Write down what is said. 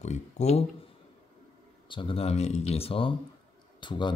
있고, 자, 그 다음에 여기에서 to가.